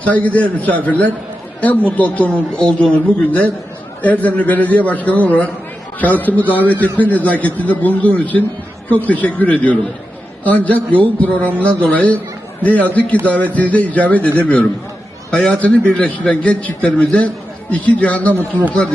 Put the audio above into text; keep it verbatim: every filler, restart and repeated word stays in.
Saygıdeğer misafirler, en mutlu olduğunuz, olduğunuz bugün de Erdemli Belediye Başkanı olarak şahsımı davet etme nezaketinde bulunduğunuz için çok teşekkür ediyorum. Ancak yoğun programından dolayı ne yazık ki davetinize icabet edemiyorum. Hayatını birleştiren genç çiftlerimize iki cihanda mutluluklar.